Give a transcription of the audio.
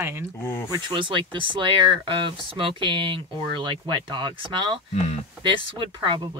Oof. Which was like the slayer of smoking or like wet dog smell. This would probably